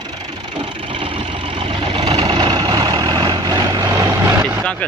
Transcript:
It's ganska.